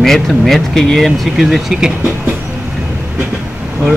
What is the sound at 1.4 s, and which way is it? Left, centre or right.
Speech, centre.